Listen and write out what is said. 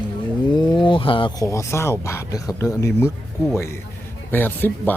หมู 5 ข้อ 20 บาทเด้อครับเด้อ อันนี้หมึกกล้วย 80 บา